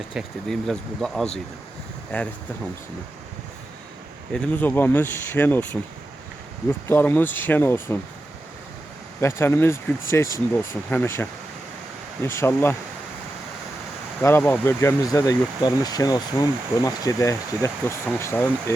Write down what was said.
Tək dediyim biraz burada az idi. Əritdi hamısını. Elimiz obamız şen olsun. Yurtlarımız şen olsun. Vətənimiz gülçək içində olsun həmişə. İnşallah Qarabağ bölgəmizdə də yurtlarımız şen olsun. Qonaq gedək, gedək dost tanışların.